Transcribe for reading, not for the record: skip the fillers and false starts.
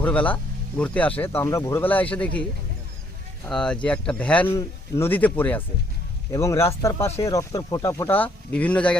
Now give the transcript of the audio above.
ভোরবেলা ঘুরতে আসে। তো আমরা ভোরবেলা এসে দেখি যে একটা ভ্যান নদীতে পড়ে আছে এবং রাস্তার পাশে রক্তের ফোঁটা ফোঁটা বিভিন্ন জায়গায়।